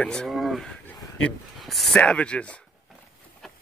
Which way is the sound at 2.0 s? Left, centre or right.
Centre.